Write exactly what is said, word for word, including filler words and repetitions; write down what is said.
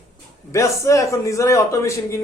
বেচছে, এখন নিজেরাই অটো মেশিন কিনে।